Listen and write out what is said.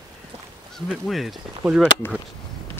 It's a bit weird. What do you reckon, Chris?